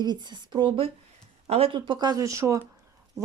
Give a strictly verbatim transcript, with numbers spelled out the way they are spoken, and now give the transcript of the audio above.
Дивіться, спроби. Але тут показують, що.